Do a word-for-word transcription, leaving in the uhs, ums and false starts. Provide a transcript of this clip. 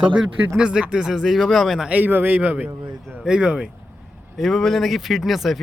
ছবির ফিটনেস দেখতেছে যে এইভাবে হবে না, এইভাবে এইভাবে এইভাবে এইভাবে বলে নাকি ফিটনেস হয়।